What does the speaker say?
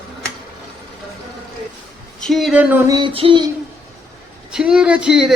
ছি রে ননি ছি, ছি রে ছি রে।